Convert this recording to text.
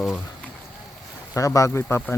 Saka bago ipapa.